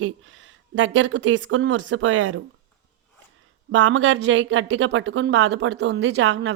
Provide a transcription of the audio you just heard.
దగ్గరకు తీసుకుని మురిసిపోయారు. బామ్మగారి జై గట్టిగా పట్టుకుని బాధపడుతోంది జాహ్నవి.